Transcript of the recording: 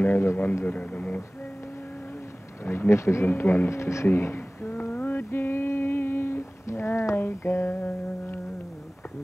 They're the ones that are the most magnificent ones to see.